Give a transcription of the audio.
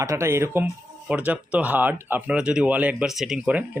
আটাটা এরকম পর্যাপ্ত হার্ড, আপনারা যদি ওয়ালে একবার সেটিং করেন।